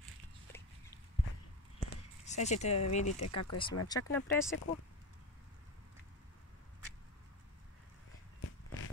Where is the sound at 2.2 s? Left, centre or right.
Centre.